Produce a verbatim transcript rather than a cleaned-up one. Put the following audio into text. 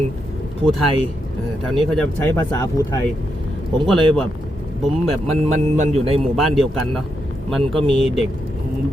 ภูไทยเออแถวนี้เขาจะใช้ภาษาภูไทย ผมก็เลยแบบผมแบบมันมันมันอยู่ในหมู่บ้านเดียวกันเนาะมันก็มีเด็ก